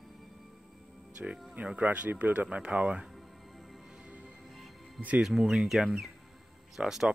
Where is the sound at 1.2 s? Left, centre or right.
Centre.